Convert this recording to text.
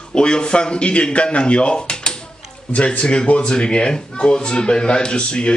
我要放一点橄榄油在这个锅子里面，锅子本来就是有。